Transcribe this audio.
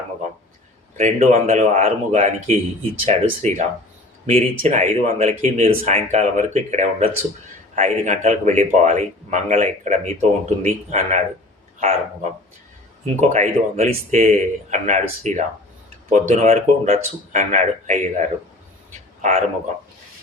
ఆరుముగం. 200 ఆరుముగానికి ఇచ్చాడు శ్రీరామ్. మీరిచ్చిన 500కి మీరు సాయంకాలం వరకు ఇక్కడే ఉండొచ్చు. 5 గంటలకు వెళ్ళిపోవాలి. మంగళ ఇక్కడ మీతో ఉంటుంది అన్నాడు ఆరుముగం. ఇంకొక 500 ఇస్తే అన్నాడు శ్రీరామ్. పొద్దున వరకు ఉండొచ్చు అన్నాడు అయ్యగారు. ఆరుముగం.